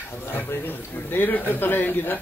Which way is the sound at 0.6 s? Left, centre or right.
Left.